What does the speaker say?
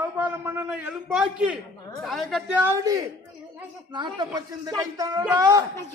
கோபால மன்னனை எலும்பாக்கி தாயக்கட்டை ஆவடி நாட்டை பச்சு இந்த கை தானடா.